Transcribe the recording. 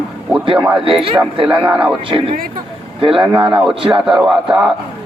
ఉద్యమాలు చేసినాం, తెలంగాణ వచ్చింది. తెలంగాణ వచ్చిన తర్వాత